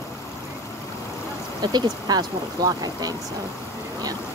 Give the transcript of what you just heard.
I think it's past 1 o'clock, I think, so, yeah.